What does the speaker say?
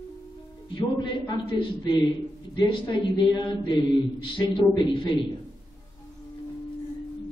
Yo hablé antes de esta idea del centro-periferia.